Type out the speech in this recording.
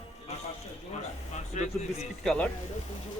এটা হচ্ছে biscuit colour.